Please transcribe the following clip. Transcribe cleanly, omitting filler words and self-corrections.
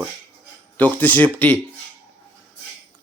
तो ती शेपटी.